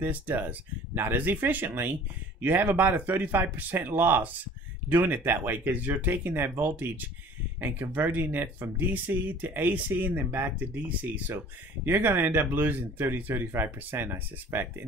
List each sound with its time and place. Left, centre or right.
0.0 s speech: right